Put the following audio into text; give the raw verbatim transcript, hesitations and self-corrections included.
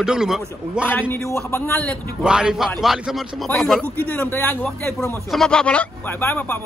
Déglu ma. Yaa ngi nii di wax ba ŋàlleeku ci. Waly fa Waly sama sama papa la. Fayu la fukki dërëm te yaa ngi wax ci ay promotion. Sama papa la. Waaye bàyyi ma papa.